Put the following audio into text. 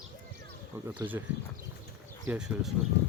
Bak atacak. Gel şöyle Suat.